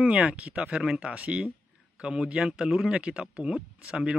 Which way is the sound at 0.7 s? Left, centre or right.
Centre.